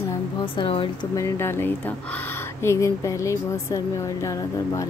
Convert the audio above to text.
बहुत सारा ऑयल तो मैंने डाला ही था, एक दिन पहले ही बहुत सारा में ऑयल डाला था और बाल।